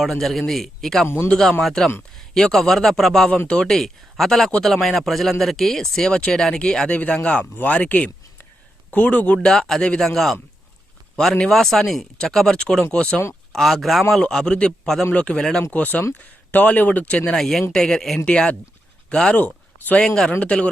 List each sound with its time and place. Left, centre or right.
0.0 s speech: centre
3.2 s speech: left
3.6 s speech: centre; by 9.5 s left
9.5 s speech: centre
11.3 s speech: centre
13.0 s speech: left
13.5 s speech: centre
17.3 s speech: centre
20.0 s speech: centre
20.4 s speech: left